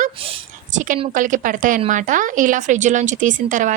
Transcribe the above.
Chicken ముక్కలకి పడతాయి అన్నమాట. ఇలా ఫ్రిడ్జ్లోంచి తీసిన తర్వాత.